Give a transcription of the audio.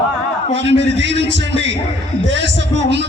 వారిని మీరు దీవించండి. దేశపు ఉన్నత.